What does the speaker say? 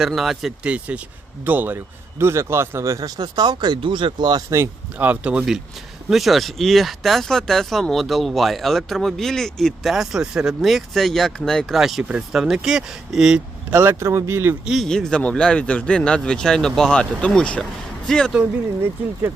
14 тисяч доларів. Дуже класна виграшна ставка і дуже класний автомобіль. Ну що ж, і Tesla, Tesla Model Y. Електромобілі і Тесли серед них — це як найкращі представники і електромобілів, і їх замовляють завжди надзвичайно багато, тому що ці автомобілі не тільки